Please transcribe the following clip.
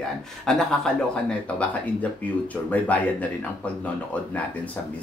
Ang nakakaloka na ito, baka in the future, may bayad na rin ang pagnonood natin sa Miss.